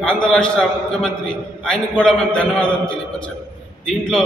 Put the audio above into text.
ఆంధ్ర రాష్ట్ర ముఖ్యమంత్రి ఆయనకు కూడా మేము ధన్యవాదాలు తెలియపరిచాము. దీంట్లో.